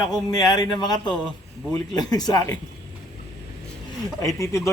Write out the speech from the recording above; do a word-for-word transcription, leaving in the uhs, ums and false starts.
Akong may-ari ng mga to, bulik lang sa akin. Ay Titi.